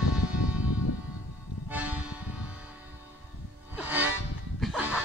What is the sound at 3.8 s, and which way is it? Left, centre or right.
Music, centre.